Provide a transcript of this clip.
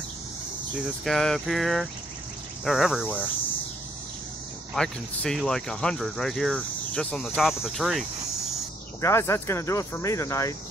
See this guy up here? They're everywhere. I can see like 100 right here just on the top of the tree. Well, guys, that's going to do it for me tonight.